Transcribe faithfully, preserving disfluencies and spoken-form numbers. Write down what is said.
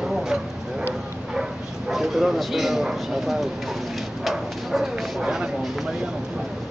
Diana, cuando tú me digas, no.